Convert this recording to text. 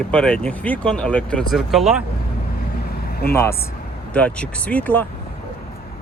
Передніх вікон, електродзеркала. У нас датчик світла.